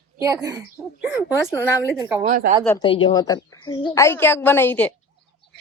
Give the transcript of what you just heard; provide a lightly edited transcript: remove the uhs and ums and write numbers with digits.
Cake વંશનું નામ લીધું કે વંશ હાજર થઈ ગયો હોતન. આવી કેક બનાવી તે.